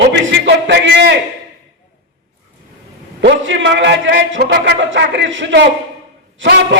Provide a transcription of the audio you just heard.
OBC করতে গিয়ে পশ্চিম বাংলায় যে ছোটখাটো চাকরির সুযোগ সব।